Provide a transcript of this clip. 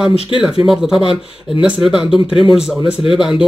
مشكلة. في مرضى طبعا الناس اللي بيبقى عندهم tremors أو الناس اللي بيبقى عندهم.